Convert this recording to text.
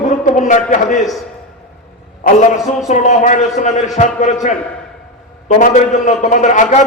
গুরুত্বপূর্ণ একটি হাদিস। আল্লাহ রাসূল সাল্লাল্লাহু আলাইহি ওয়াসাল্লাম ইরশাদ করেছেন, তোমাদের জন্য তোমাদের।